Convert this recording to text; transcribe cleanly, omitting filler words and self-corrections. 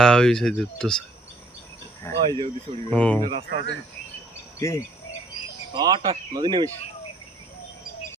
ওই সাইডে উঠতেছে। ওই যে ওদিকে হুম। রাস্তা আছে না। কি? নদী নেমিস।